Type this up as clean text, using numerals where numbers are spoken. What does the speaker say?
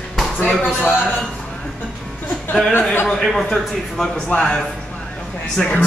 For Locals Live. No, April 13th for Locals Live. Okay. Second.